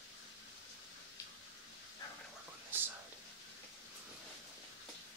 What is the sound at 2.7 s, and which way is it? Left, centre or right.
Whispering, centre.